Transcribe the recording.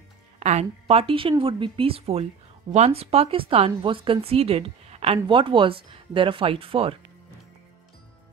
And partition would be peaceful once Pakistan was conceded, and what was there a fight for?